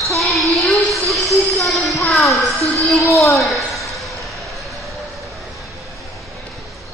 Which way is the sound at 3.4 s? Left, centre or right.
Centre.